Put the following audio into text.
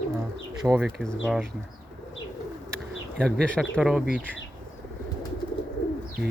A człowiek jest ważny. Jak wiesz, jak to robić i